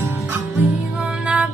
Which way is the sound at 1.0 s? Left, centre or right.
Centre.